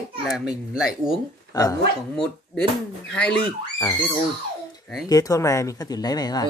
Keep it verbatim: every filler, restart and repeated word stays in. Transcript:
Là mình lại uống À. khoảng một đến hai ly. À. Thế thôi. Đấy. Cái thuốc này mình có thể lấy về không?